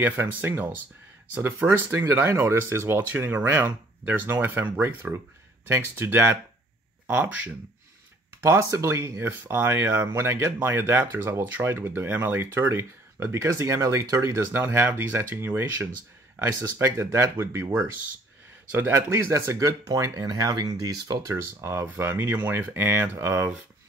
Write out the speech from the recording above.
FM signals. So the first thing that I noticed is while tuning around, there's no FM breakthrough, thanks to that option. Possibly if I, when I get my adapters, I will try it with the MLA30, but because the MLA30 does not have these attenuations, I suspect that that would be worse. So at least that's a good point in having these filters of medium wave and of